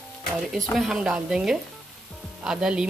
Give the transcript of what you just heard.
और इसमें हम डाल देंगे आधा लीमू।